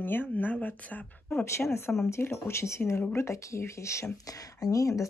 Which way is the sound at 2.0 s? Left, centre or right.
Left.